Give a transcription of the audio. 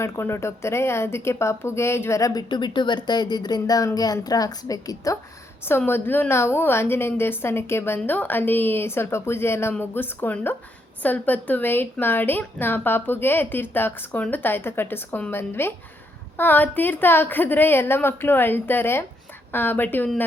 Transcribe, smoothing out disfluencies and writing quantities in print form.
ಮಾಡ್ಕೊಂಡು ಹೊರ್ಟೋಗ್ತಾರೆ. ಅದಕ್ಕೆ ಪಾಪುಗೆ ಜ್ವರ ಬಿಟ್ಟು ಬಿಟ್ಟು ಬರ್ತಾ ಇದ್ದಿದ್ದರಿಂದ ಅವನಿಗೆ ಅಂತ್ರ ಹಾಕಿಸ್ಬೇಕಿತ್ತು. ಸೊ ಮೊದಲು ನಾವು ಆಂಜನೇಯನ ದೇವಸ್ಥಾನಕ್ಕೆ ಬಂದು ಅಲ್ಲಿ ಸ್ವಲ್ಪ ಪೂಜೆ ಎಲ್ಲ ಮುಗಿಸ್ಕೊಂಡು ಸ್ವಲ್ಪ ಹೊತ್ತು ವೆಯ್ಟ್ ಮಾಡಿ ಪಾಪುಗೆ ತೀರ್ಥ ಹಾಕ್ಸ್ಕೊಂಡು ತಾಯ್ತ ಕಟ್ಟಿಸ್ಕೊಂಬಂದ್ವಿ. ತೀರ್ಥ ಹಾಕಿದ್ರೆ ಎಲ್ಲ ಮಕ್ಕಳು ಅಳ್ತಾರೆ, ಬಟ್ ಇವನ್ನ.